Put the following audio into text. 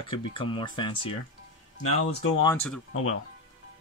Could become more fancier. Now let's go on to the... Oh well.